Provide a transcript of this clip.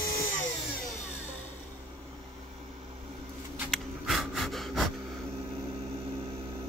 (no speech)